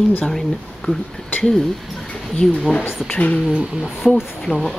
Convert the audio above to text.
Teams are in group 2. You want the training room on the fourth floor.